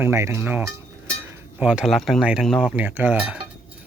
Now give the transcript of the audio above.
ทั้งในทั้งนอก พอทะลักทั้งในทั้งนอกเนี่ยก็